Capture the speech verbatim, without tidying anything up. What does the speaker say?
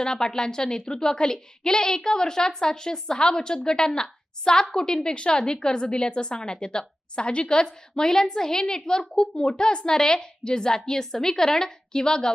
पाटलांच्या नेतृत्वाखाली गेल्या एका वर्षात सातशे सहा बचत गटांना सात कोटींपेक्षा अधिक कर्ज दिल्याचं सांगण्यात येतं. साहजिकच महिलांचं हे नेटवर्क खूप मोठं असणार आहे, जे जातीय समीकरण किंवा गाव.